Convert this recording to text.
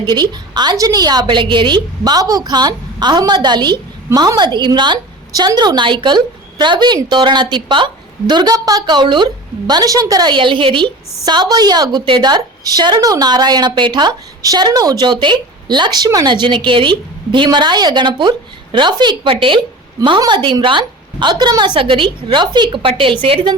ಗಿರಿ, ಆಂಜನೇಯ ಬೆಳಗೇರಿ, ಬಾಬು ಖಾನ್, ಅಹಮದ್ ಅಲಿ, ಮಹಮ್ಮದ್ ಇಮ್ರಾನ್, ಚಂದ್ರು ನಾಯ್ಕಲ್, ಪ್ರವೀಣ್ ತೋರಣತಿಪ್ಪ, ದುರ್ಗಪ್ಪ ಕೌಳೂರ್, ಬನಶಂಕರ ಯಲ್ಹೇರಿ, ಸಾಬಯ್ಯ ಗುತ್ತೇದಾರ್, ಶರಣು ನಾರಾಯಣಪೇಠ, ಶರಣು ಜೋತೆ, ಲಕ್ಷ್ಮಣ ಜಿನಕೇರಿ, ಭೀಮರಾಯ ಗಣಪುರ್, ರಫೀಕ್ ಪಟೇಲ್, ಮಹಮ್ಮದ್ ಇಮ್ರಾನ್, ಅಕ್ರಮ ಸಗರಿ, ರಫೀಕ್ ಪಟೇಲ್ ಸೇರಿದಂತೆ.